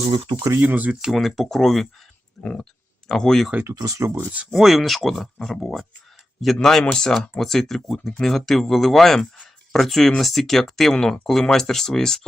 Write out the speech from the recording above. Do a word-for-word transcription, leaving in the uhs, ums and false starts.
В ту країну, звідки вони по крові. От. А гої хай тут розхльобуються. Гоїв не шкода грабувати. Єднаймося в оцей трикутник. Негатив виливаємо, працюємо настільки активно, коли майстер своєї.